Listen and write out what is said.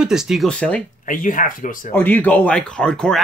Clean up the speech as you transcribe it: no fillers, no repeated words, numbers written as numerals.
With this, do you go silly? You have to go silly. Or do you go like hardcore?